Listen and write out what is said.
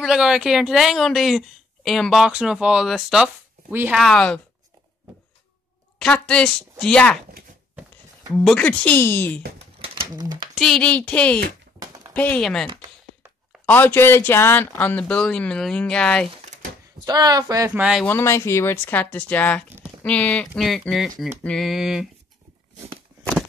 Here, and today I'm going to do an unboxing of all this stuff. We have Cactus Jack, Booker T, DDT, Payment, Andre the Giant, and the Billy Million guy. Start off with one of my favorites, Cactus Jack.